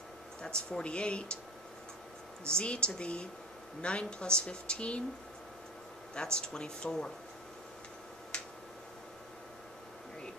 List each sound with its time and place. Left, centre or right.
0.4 s a woman's voice: centre
2.4 s a woman's voice: centre
6.1 s speech: centre
8.3 s finger snapping: left